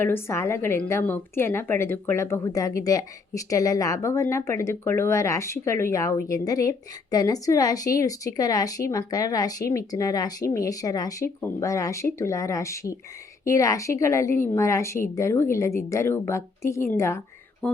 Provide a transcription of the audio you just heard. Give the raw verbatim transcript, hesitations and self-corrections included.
ಸಾಲಗಳಿಂದ ಮುಕ್ತಿಯನ್ನು ಪಡೆದುಕೊಳ್ಳಬಹುದಾಗಿದೆ. ಇಷ್ಟೆಲ್ಲ ಲಾಭವನ್ನು ಪಡೆದುಕೊಳ್ಳುವ ರಾಶಿಗಳು ಯಾವುವು ಎಂದರೆ ಧನಸ್ಸು ರಾಶಿ, ವೃಶ್ಚಿಕ ರಾಶಿ, ಮಕರ ರಾಶಿ, ಮಿಥುನ ರಾಶಿ, ಮೇಷ ರಾಶಿ, ಕುಂಭ ರಾಶಿ, ತುಲಾ ರಾಶಿ. ಈ ರಾಶಿಗಳಲ್ಲಿ ನಿಮ್ಮ ರಾಶಿ ಇದ್ದರೂ ಇಲ್ಲದಿದ್ದರೂ ಭಕ್ತಿಯಿಂದ.